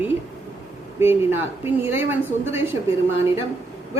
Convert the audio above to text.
வேண்டினார். பின் இறைவன் சுந்தரேச பெருமானிடம்,